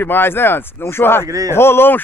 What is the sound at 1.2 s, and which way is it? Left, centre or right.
Speech, right.